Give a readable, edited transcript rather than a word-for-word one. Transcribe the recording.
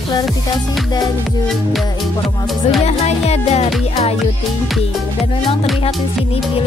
Klarifikasi dan juga informasi selanjutnya hanya dari Ayu Ting Ting. Dan memang terlihat di sini.